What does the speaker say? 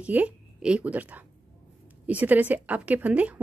ये एक उधर था। इसी तरह से आपके फंदे।